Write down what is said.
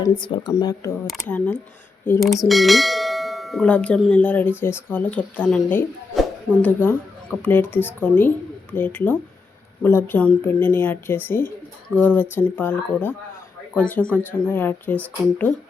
Friends, welcome back to our channel. ఈరోజు నేను గులాబ్ జామున్ ఎలా రెడీ చేసుకోవాలో చెప్తానండి. ముందుగా ఒక ప్లేట్ తీసుకొని ప్లేట్లో గులాబ్ జామున్ పిండిని యాడ్ చేసి గోరువెచ్చని పాలు కూడా కొంచెం కొంచెంగా యాడ్ చేసుకుంటూ.